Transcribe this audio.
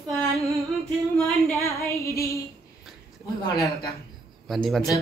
ฝันถึงวันใดดี โอ้ย เว้าแล้วละกัน วันนี้วันสุด